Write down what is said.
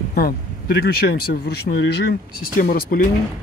Переключаемся в ручной режим. Система распыления.